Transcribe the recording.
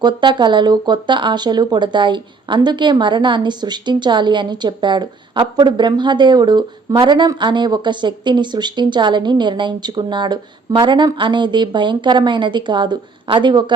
కొత్త కలలు, కొత్త ఆశలు పుడతాయి. అందుకే మరణాన్ని సృష్టించాలి అని చెప్పాడు. అప్పుడు బ్రహ్మదేవుడు మరణం అనే ఒక శక్తిని సృష్టించాలని నిర్ణయించుకున్నాడు. మరణం అనేది భయంకరమైనది కాదు. అది ఒక